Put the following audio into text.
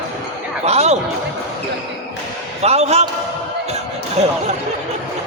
ฟาว ฟาวครับ